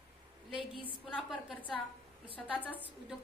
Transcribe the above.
Leggings, पुन्हा परकरचा स्वतःचाच उद्योग.